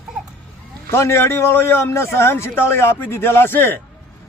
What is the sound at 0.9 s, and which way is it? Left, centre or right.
A man's voice, left.